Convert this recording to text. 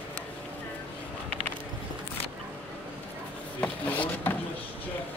If you want to just check.